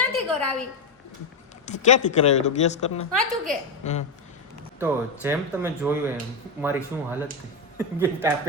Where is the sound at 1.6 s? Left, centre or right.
Left.